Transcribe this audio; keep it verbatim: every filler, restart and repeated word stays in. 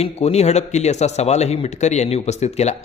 कोणी हडप केली असा सवालही मिटकरी यांनी उपस्थित केला.